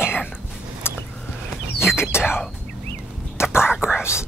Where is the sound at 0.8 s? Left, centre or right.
Left.